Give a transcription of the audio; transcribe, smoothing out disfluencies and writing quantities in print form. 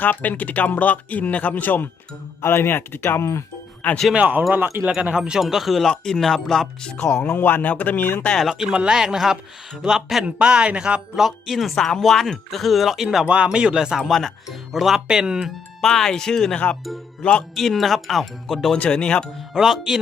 ครับเป็นกิจกรรม login นะครับคุณผู้ชม อะไรเนี่ยกิจกรรมอ่านชื่อไม่ออกเอาว่า login แล้วกันนะครับคุณผู้ชมก็คือ login นะครับรับของรางวัลนะครับก็จะมีตั้งแต่ login วันแรกนะครับ รับแผ่นป้ายนะครับ login 3วันก็คือ login แบบว่าไม่หยุดเลย 3 วันอะรับเป็นป้ายชื่อนะครับ login นะครับเอ้ากดโดนเฉยนี่ครับ login.